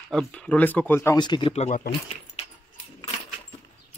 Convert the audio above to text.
अब रोलेक्स को खोलता हूँ, इसकी ग्रिप लगवाता हूँ।